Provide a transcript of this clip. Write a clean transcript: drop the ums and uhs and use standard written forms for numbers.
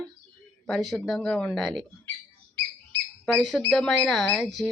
పరిశుద్ధంగా ఉండాలి. పరిశుద్ధమైన.